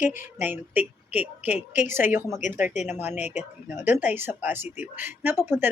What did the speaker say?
K, 90 K, K, K. So ayoko mag-entertain ng mga negative, no? Doon tayo sa positive. Napapunta.